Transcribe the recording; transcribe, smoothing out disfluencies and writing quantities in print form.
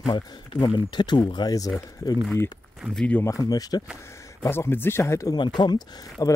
Mal immer mit einer Tattoo-Reise irgendwie ein Video machen möchte, was auch mit Sicherheit irgendwann kommt, aber